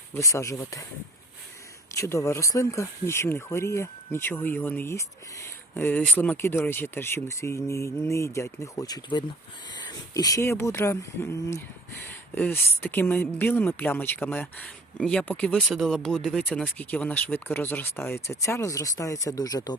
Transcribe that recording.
Висаджувати. Чудова рослинка, нічим не хворіє, нічого його не їсть. Слимаки, до речі, теж чомусь її не їдять, не хочуть, видно. І ще є будра з такими білими плямочками. Я поки висадила, буду дивитися, наскільки вона швидко розростається. Ця розростається дуже добре.